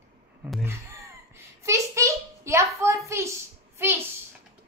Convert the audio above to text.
Fish తీ. F for fish. Fish.